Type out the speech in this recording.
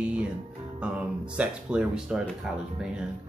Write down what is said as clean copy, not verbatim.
And sax player. We started a college band.